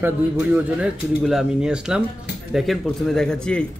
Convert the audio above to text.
2 ভরি ওজনের চুড়িগুলো আমি নিয়ে আসলাম। দেখেন, প্রথমে দেখাচ্ছি।